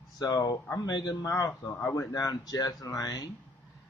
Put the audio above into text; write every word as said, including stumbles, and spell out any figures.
So I'm making a milestone. I went down Chest Lane.